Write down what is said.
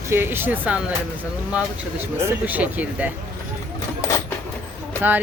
Ki iş insanlarımızın ummalı çalışması bu şekilde. Tarih.